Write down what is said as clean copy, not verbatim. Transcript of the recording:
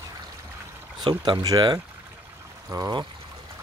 Jsou tam, že? No.